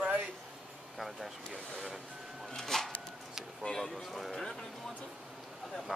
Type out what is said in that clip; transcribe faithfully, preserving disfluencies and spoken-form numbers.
Right. Kind of drinks you get, cuz? See the Four Loko, swear. Dripping going too?